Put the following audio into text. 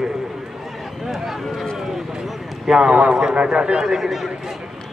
यहाँ आवाज करना चाहते थे लेकिन।